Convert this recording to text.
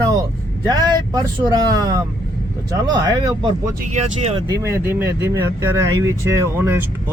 જય પરશુરામ. તો ચાલો, હાઈવે ઉપર પહોંચી ગયા છીએ. હવે ધીમે ધીમે ધીમે અત્યારે આવી છે ઓનેસ્ટ.